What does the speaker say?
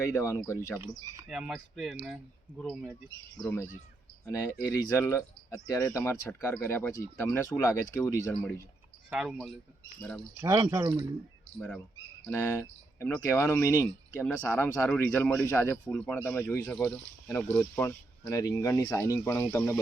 કઈ દવાનું કર્યું છે આપણું? એમાં સ્પ્રે અને grow magic. Grow magic. અને એ રિઝલ્ટ અત્યારે તમારે છંટકાર કર્યા પછી તમને શું લાગે છે, કેવું રિઝલ્ટ મળ્યું છે? સારું મળે છે. બરાબર. સારામાં સારું મળ્યું. બરાબર. અને એમનો કહેવાનો મિનિંગ કે એમને સારામાં સારું રિઝલ્ટ મળ્યું છે. આજે ફૂલ પણ તમે જોઈ શકો છો, એનો ગ્રોથ પણ અને રીંગણની શાઇનિંગ પણ હું તમને.